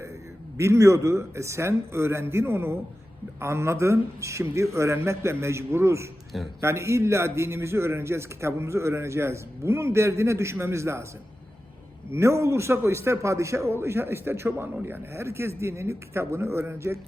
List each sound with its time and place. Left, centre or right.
0.5 s a man's voice: right
12.1 s a man's voice: right